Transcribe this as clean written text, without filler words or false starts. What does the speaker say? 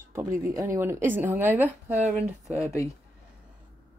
Probably the only one who isn't hungover, her and Furby.